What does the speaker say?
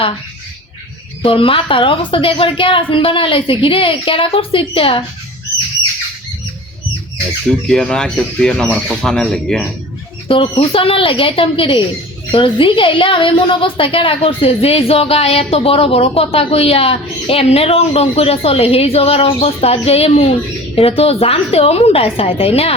তোর মাথার অবস্থা দিয়ে একবার কেরাসিন বানাই লাইছে। কিরে, কেরা করছে ইটা? তুই কি না আইস, তুই আমার খোসানে লাগিয়ে। তোর খুসানা লাগে আইতাম কে রে? তোর জিগাইলাম এমন অবস্থা কেডা করছে? যে জগা এত বড় বড় কথা কইয়া এমনে রং রং কইরা চলে, সেই জগার অবস্থা যে এমন, এটা তো জানতে অমুন্ডায় চায়, তাই না?